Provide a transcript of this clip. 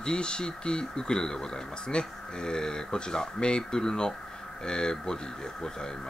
DCT ウクレレでございますね。こちらメイプルのボディでございま